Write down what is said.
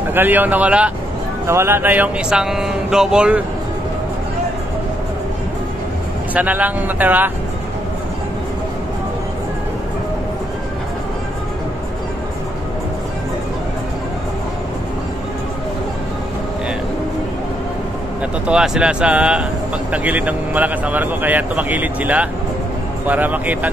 Tagal yung nawala. Nawala na yung isang double. Isa na lang natira. Ayan. Natutuwa sila sa pagtagilid ng malakas na barko, kaya tumagilid sila para makita.